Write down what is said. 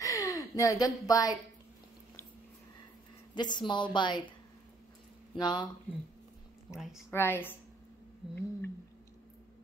No, don't bite. This small bite. No. Rice. Rice.